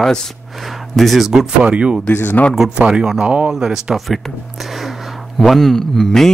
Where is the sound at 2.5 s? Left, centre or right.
Centre.